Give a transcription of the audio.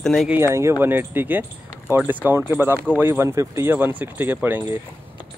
इतने के ही आएंगे 180 के, और डिस्काउंट के बाद आपको वही 150 या 160 के पड़ेंगे।